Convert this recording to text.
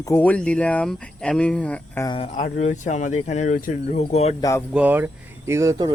গোল দিলাম আমি। আর রয়েছে আমাদের এখানে রয়েছে রোগর, ডাবগড়, এগুলো তো।